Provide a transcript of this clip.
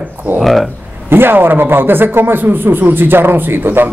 Y ahora, papá, usted se come su chicharroncito también.